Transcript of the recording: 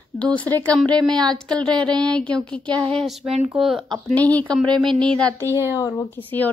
दूसरे कमरे में आजकल रह रहे हैं, क्योंकि क्या है, हस्बैंड को अपने ही कमरे में नींद आती है और वो किसी और।